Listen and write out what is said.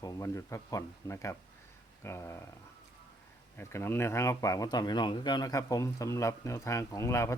ผมวันหยุดพักผ่อนนะครับ ก็ แอดก็นำแนวทางมาฝากมาตอนพี่น้องคือเก่านะครับ ผมสำหรับแนวทางของลาวพั